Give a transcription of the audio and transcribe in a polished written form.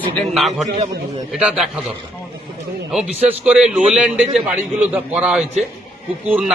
Incident না ঘটে, এটা দেখা দরকার। এবং বিশেষ করে লোল্যান্ডে যে বাড়িগুলো করা হয়েছে, পুকুর।